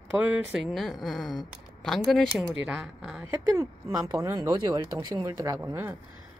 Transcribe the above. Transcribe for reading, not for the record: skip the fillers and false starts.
볼 수 있는 반그늘 식물이라 햇빛만 보는 노지 월동 식물들하고는.